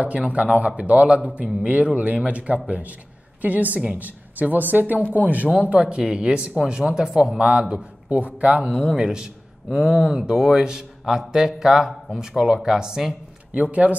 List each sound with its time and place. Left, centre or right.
0.0 s a man's voice: right
5.6 s speech: right
8.1 s a man's voice: right
8.9 s a man's voice: centre
13.6 s a man's voice: right